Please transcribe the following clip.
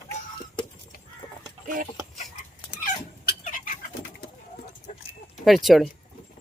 കഴിച്ചോളി.